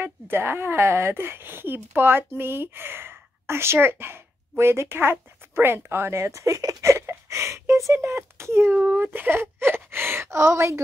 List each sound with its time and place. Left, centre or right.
0.0 s speech: right
8.6 s speech: right